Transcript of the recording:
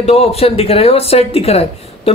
दो ऑप्शन दिख रहे हैं और सेट दिख रहा है। तो।